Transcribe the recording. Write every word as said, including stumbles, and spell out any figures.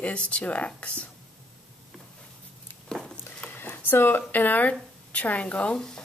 is two x. So in our triangle,